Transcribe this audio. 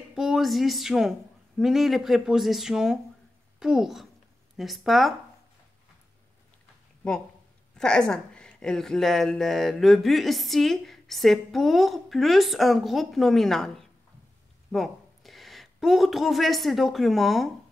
Préposition. مين les prépositions? Pour, n'est-ce pas? Bon, فإذا le but ici, c'est pour plus un groupe nominal. Bon, pour trouver ces documents.